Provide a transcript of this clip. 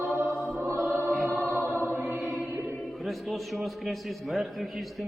Христос, що воскрес із мертвих, істину.